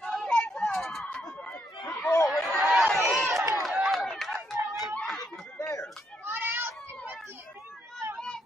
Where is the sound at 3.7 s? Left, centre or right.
Centre.